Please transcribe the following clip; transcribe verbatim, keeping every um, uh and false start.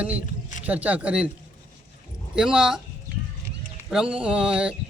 ચર્ચા કરેલ. તેમાં પ્રમુખ.